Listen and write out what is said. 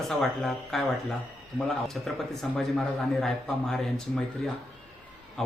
कसा वाटला, काय वाटला तुम्हाला? छत्रपती संभाजी महाराज आणि रायप्पा महार यांची मैत्री.